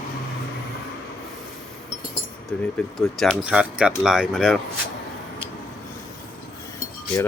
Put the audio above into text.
ตัวนี้เป็นตัวจานคาดกัดลายมาแล้ว เดี๋ยว